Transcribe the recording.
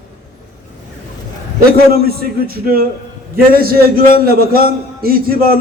Ekonomisi güçlü, geleceğe güvenle bakan, itibarlı.